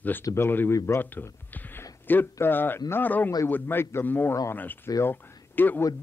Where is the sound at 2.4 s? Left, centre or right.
Left.